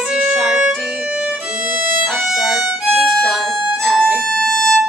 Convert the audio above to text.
C sharp, D, E, F sharp, G sharp, A.